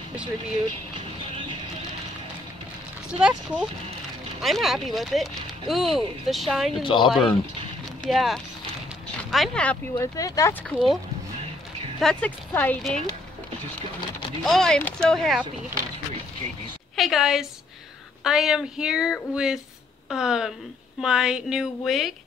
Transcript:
Reviewed. So that's cool. I'm happy with it. Ooh, the shine It's and the auburn. Light. Yeah. I'm happy with it. That's cool. That's exciting. Oh, I'm so happy. Hey guys, I am here with my new wig.